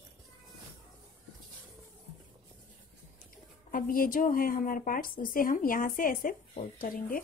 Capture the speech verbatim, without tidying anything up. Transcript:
अब ये जो है हमारे पार्ट्स उसे हम यहाँ से ऐसे फोल्ड करेंगे।